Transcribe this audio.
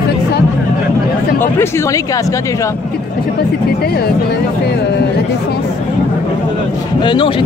En plus, ils ont les casques, hein, déjà. Je sais pas si tu étais qu'on avait fait la Défense. Non, j'étais.